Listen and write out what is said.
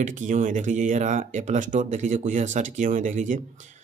किए हुए हैं। देख लीजिए ये रहा एप्पल स्टोर, देख लीजिए कुछ ऐसा सर्च किए हुए हैं, देख लीजिए।